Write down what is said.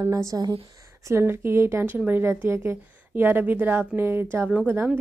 करना चाहें। सिलेंडर की यही टेंशन बनी रहती है कि यार अभी इधर आपने चावलों को दम।